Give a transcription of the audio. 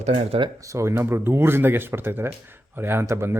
ಬರ್ತಾನೆ ಇರ್ತಾರೆ. ಸೊ ಇನ್ನೊಬ್ರು ದೂರದಿಂದ ಗೆಸ್ಟ್ ಬರ್ತಾ ಇದ್ದಾರೆ. ಅವ್ರು ಯಾರಂತ ಬಂದ.